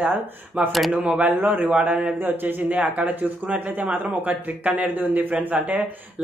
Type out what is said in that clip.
మా ఫ్రెండ్ మొబైల్లో రివార్డ్ అనేది వచ్చేసింది. అక్కడ చూసుకున్నట్లయితే మాత్రం ఒక ట్రిక్ అనేది ఉంది ఫ్రెండ్స్. అంటే